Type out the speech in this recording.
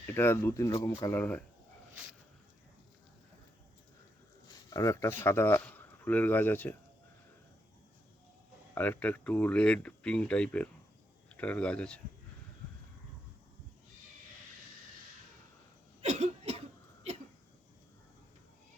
এটা দু তিন রকম কালার হয়। আর একটা সাদা ফুলের গাছ আছে, আর একটা একটু রেড পিঙ্ক টাইপের এটার গাছ আছে।